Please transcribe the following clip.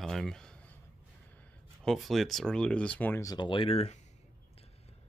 Time. Hopefully it's earlier this morning instead of later.